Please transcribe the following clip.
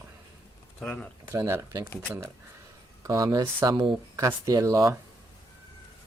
Trener. Trener, piękny trener. Mamy Samu Castiello.